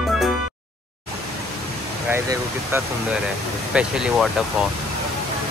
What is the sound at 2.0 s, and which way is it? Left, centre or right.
Speech, centre.